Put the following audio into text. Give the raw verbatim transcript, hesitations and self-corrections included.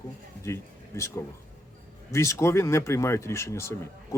Дій військових. Військові не приймають рішення самі.